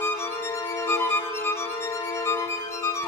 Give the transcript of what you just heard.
(no speech)